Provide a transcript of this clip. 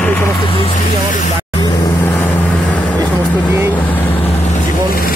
এই সমস্ত জিনিসগুলি আমাদের লাগে, এই সমস্ত নিয়েই জীবন।